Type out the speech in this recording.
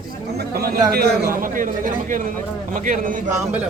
അമ്മ. അമ്പലം.